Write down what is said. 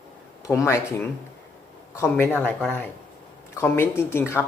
ผมหมายถึง คอมเมนต์อะไรก็ได้ คอมเมนต์จริง ๆ ครับ